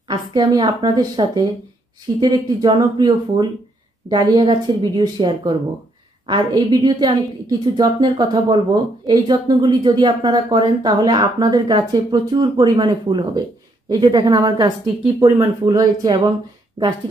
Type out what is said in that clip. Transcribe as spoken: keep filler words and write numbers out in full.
আজকে আমি আপনাদের সাথে শীতের একটি জনপ্রিয় ফুল ডালিয়া গাছের ভিডিও শেয়ার করব। আর এই ভিডিওতে আমি কিছু যত্নের কথা বলবো। এই যত্নগুলি যদি আপনারা করেন তাহলে আপনাদের গাছে প্রচুর পরিমাণে ফুল হবে। এই যে দেখেন আমার গাছটি কি পরিমাণ ফুল হয়েছে এবং গাছটি।